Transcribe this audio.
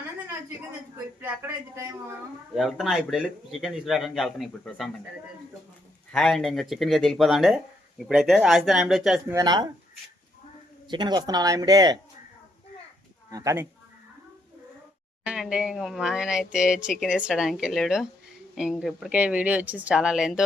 Chicken తెచ్చుకో. ఇప్పుడు ఎక్కడైతే టైము? వెళ్తున్నా ఇప్పుడు, వెళ్ళి చికెన్ తీసుకురావడానికి వెళ్తున్నా ఇప్పుడు ప్రశాంతంగా. హాయ్ అండి, ఇంకా చికెన్కి అయితే వెళ్ళిపోదాండి. ఇప్పుడైతే ఆశిత నాయముడు వచ్చేస్తుందేనా? చికెన్కి వస్తున్నావు నాయముడే? కానీ అండి, ఇంక మా ఆయన అయితే చికెన్ తీసుకురావడానికి వెళ్ళాడు. ఇంక ఇప్పటికే వీడియో వచ్చేసి చాలా లెంత్.